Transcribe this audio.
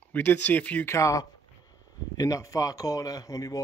We did see a few carp in that far corner when we walked.